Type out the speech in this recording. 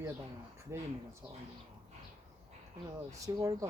위에다가 크레인을 가서 올리고, 그래서 시골도.